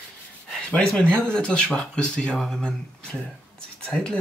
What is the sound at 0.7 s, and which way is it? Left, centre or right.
Speech, centre.